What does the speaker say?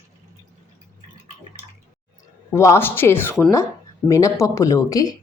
Wash చేసుకున్న మినపప్పులోకి.